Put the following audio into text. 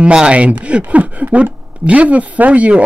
Mind would give a 4-year-old.